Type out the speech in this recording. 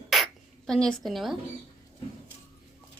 పని చేసుకునేవా?